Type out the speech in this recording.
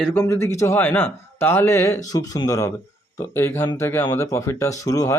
এরকম যদি কিছু হয় না, তাহলে খুব সুন্দর হবে। তো এইখান থেকে আমাদের প্রফিটটা শুরু হয়।